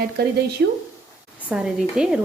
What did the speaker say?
Add કરી દઈશું. સારી રીતે.